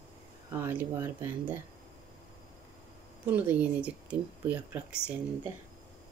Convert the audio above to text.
Hali var bende. Bunu da yeni diktim bu yaprak güzelini de.